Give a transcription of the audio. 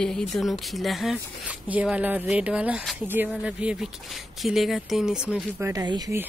यही दोनों खिला है, ये वाला और रेड वाला। ये वाला भी अभी खिलेगा, 3 इसमें भी बड आई हुई।